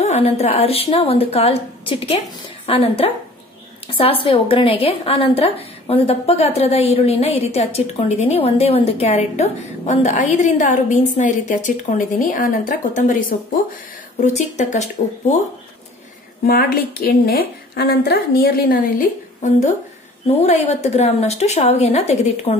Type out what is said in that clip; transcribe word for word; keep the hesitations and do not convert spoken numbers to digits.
ಆನಂತರ ಅರಿಶಿನ ಒಂದು ಕಾಲ್ ಚಿಟಿಕೆ, ಆನಂತರ ಸಾಸಿವೆ ಒಗ್ಗರಣೆಗೆ, ಆನಂತರ ಒಂದು ದಪ್ಪ ಗಾತ್ರದ ಈರುಳ್ಳಿನ ಈ ರೀತಿ ಹಚ್ಚಿಟ್ಕೊಂಡಿದ್ದೀನಿ. ಒಂದೇ ಒಂದು ಕ್ಯಾರೆಟ್, ಒಂದು ಐದರಿಂದ ಆರು ಬೀನ್ಸ್ನ ಈ ರೀತಿ ಹಚ್ಚಿಟ್ಕೊಂಡಿದ್ದೀನಿ. ಆನಂತರ ಕೊತ್ತಂಬರಿ ಸೊಪ್ಪು, ರುಚಿಗೆ ತಕ್ಕಷ್ಟು ಉಪ್ಪು, ಮಾಡ್ಲಿಕ್ಕೆ ಎಣ್ಣೆ, ಆನಂತರ ನಿಯರ್ಲಿ ನಾನಿಲ್ಲಿ ಒಂದು ನೂರೈವತ್ತು ಗ್ರಾಮ್ನಷ್ಟು ಶಾವಿಗೆನ ತೆಗೆದಿಟ್ಕೊಂಡು.